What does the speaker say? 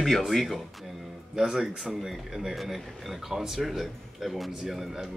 Be illegal. You know, that's like something in a concert, like everyone's yelling, everyone.